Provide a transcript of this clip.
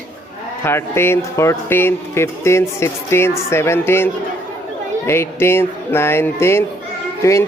13th, 14th, 15th, 16th, 17th, 18th, 19th, 20.